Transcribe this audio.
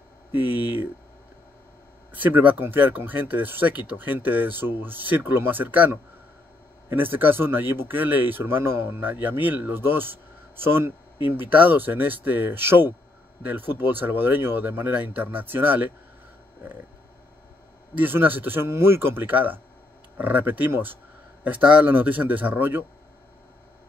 Y siempre va a confiar con gente de su séquito, gente de su círculo más cercano. En este caso, Nayib Bukele y su hermano Yamil, los dos son invitados en este show del fútbol salvadoreño de manera internacional. Y es una situación muy complicada. Repetimos, está la noticia en desarrollo.